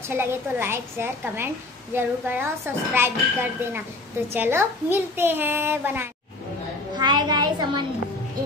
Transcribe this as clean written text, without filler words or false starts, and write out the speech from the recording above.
अच्छा लगे तो लाइक, शेयर, कमेंट जरूर करो और सब्सक्राइब भी कर देना। तो चलो मिलते हैं बनाने। हाय गाइस, हमन।